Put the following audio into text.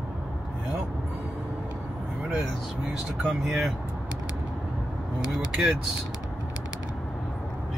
Yep. Here it is. We used to come here when we were kids.